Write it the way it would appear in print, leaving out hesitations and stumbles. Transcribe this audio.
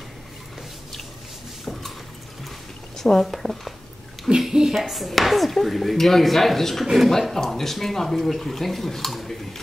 It's a lot of prep. Yes, it is. Pretty big. You know, you guys, this could be a letdown. This may not be what you're thinking it's going to be.